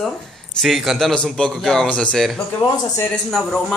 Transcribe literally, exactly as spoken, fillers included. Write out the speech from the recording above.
Sí, contanos un poco qué vamos a hacer. Lo que vamos a hacer es una broma.